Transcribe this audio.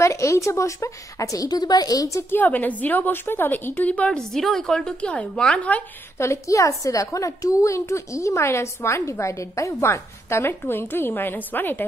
H বসবে। আচ্ছা, e to the power h কি হবে না জিরো বসবে। তাহলে e to the power zero equal to কি হয়? ওয়ান হয়। তাহলে কি আসছে দেখো না, two into e minus one divided by one। তার মানে two into e minus one, এটাই।